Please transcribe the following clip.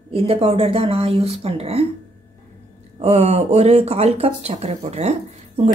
இந்த பவுடர் தான் நான் யூஸ் பண்ணுறேன். ஒரு 1/4 கப் சர்க்கரை போடுறேன். உங்கள்